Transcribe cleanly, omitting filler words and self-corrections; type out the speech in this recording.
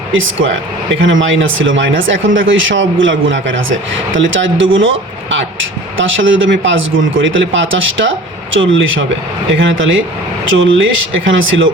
Square, এখানে minus ছিল minus. এখন দেখো এই সবগুলা গুণ আকারে আছে, তাহলে 4 দুগুণ 8, তার সাথে যদি আমি 5 গুণ করি তাহলে 5 8টা 40 হবে। এখানে তাহলে 40, এখানে ছিল।